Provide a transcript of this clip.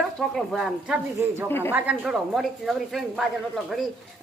છોકરો આમ શરદી થઈ છોકરા બાજાને ઘડો મોડી નવરી થઈને બાજર રોટલો ઘડી.